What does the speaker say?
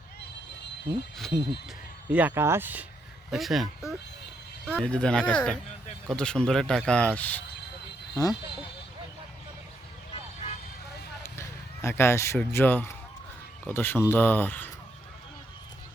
এই আকাশ দেখছেন, এই যে দেন আকাশটা কত সুন্দর একটা আকাশ। হ্যাঁ, আকাশ সূর্য কত সুন্দর।